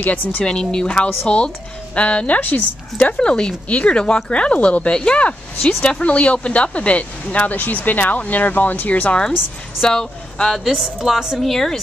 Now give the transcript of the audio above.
Gets into any new household. Now she's definitely eager to walk around a little bit. Yeah, she's definitely opened up a bit now that she's been out and in her volunteers' arms. So this Blossom here is